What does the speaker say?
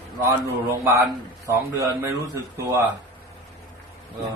นอนอยู่โรงพยาบาล2 เดือนไม่รู้สึกตัว